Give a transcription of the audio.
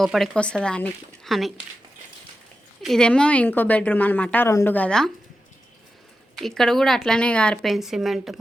లోపలికి వస్తుందా అని. ఇదేమో ఇంకో బెడ్రూమ్ అనమాట, రెండు కదా. ఇక్కడ కూడా అట్లనే కారిపోయింది సిమెంట్.